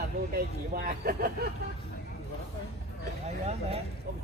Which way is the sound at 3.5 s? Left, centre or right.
Right.